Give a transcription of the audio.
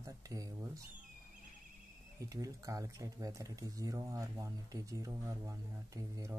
The tables, it will calculate whether it is 0 or 1, it is 0 or 1, it is 0.